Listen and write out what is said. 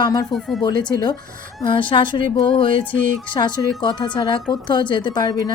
আমার ফুফু বলেছিল, শাশুড়ি বউ হয়েছি, শাশুড়ির কথা ছাড়া কোথাও যেতে পারবি না।